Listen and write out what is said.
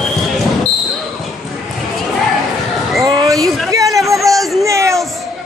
Oh, you get it over those nails.